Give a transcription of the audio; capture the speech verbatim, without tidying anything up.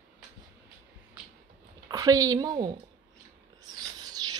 ครีโม